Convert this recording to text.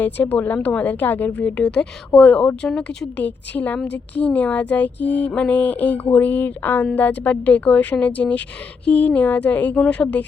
হয়েছে বললাম তোমাদেরকে আগের ভিডিওতে। ওর জন্য কিছু দেখছিলাম যে কী নেওয়া যায়, কি মানে এই ঘড়ির আন্দাজ বা ডেকোরেশনের জিনিস কী নেওয়া যায়, এইগুলো সব।